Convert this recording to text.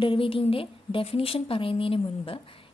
ഡെറിവേറ്റീവിന്റെ ഡെഫിനിഷൻ പറയുന്നതിന് മുൻപ്